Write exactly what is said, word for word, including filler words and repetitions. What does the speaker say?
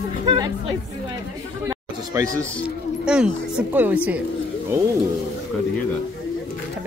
Next place we went. Lots of spices. うん、すっごい美味しい。 Oh, glad to hear that.